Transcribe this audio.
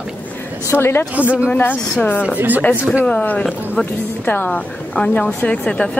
Sur les lettres de menaces, est-ce que votre visite a un lien aussi avec cette affaire?